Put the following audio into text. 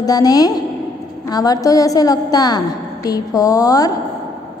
બધાને આવડતો જ હશે લખતા. T for.